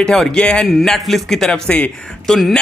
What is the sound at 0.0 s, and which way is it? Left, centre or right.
Speech, centre.